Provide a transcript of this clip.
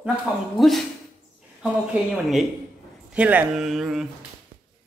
Nó không good, không ok như mình nghĩ. Thế là.